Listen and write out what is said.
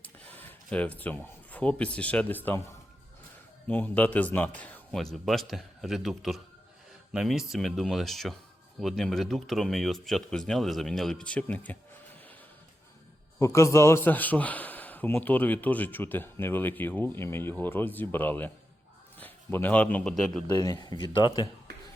В цьому. В описі ще десь там, ну, дати знати. Ось ви бачите, редуктор на місці. Ми думали, що одним редуктором ми його спочатку зняли, заміняли підшипники. Оказалося, що в моторові теж чути невеликий гул, і ми його розібрали. Бо негарно буде людині віддати.